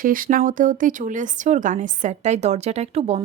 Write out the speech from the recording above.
শেষ না হতে হতেই চলে এসছে ওর গানের স্যার, তাই দরজাটা একটু বন্ধ।